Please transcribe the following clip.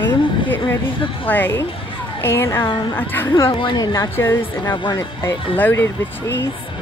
Getting ready to play, and I told him I wanted nachos and I wanted it loaded with cheese.